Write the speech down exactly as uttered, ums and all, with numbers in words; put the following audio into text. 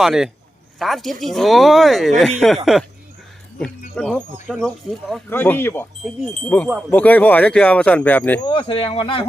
นี่ สามสิบสี่สิบ โอ้ย จนหกจนหกสิบเอา เคยมีอยู่บ่ ไปยี่สิบ บ่ กว่า บ่เคยพ่อจักเทื่อมาสั่นแบบนี้ โอ้แสดงว่านาย